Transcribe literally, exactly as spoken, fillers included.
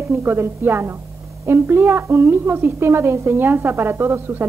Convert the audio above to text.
Técnico del piano. Emplea un mismo sistema de enseñanza para todos sus alumnos.